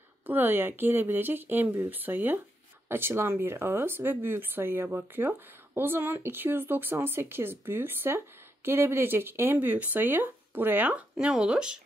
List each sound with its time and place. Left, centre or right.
0.3 s speech: right